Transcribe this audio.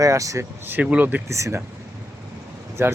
আসে সেগুলো দেখতেছি না, যার।